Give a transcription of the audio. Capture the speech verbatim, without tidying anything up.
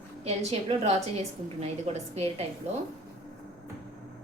L షేప్లో draw చేసేసుకుంటున్నా, ఇది కూడా స్క్వేర్ టైప్లో.